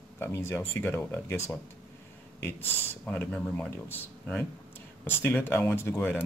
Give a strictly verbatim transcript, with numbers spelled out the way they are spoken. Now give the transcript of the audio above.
That means you have figured out that, guess what? It's one of the memory modules, right? But still, yet, I wanted to go ahead and